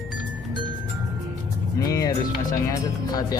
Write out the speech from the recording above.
Ini harus masangnya hati.